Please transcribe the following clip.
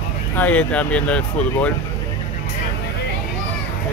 Ahí están viendo el fútbol.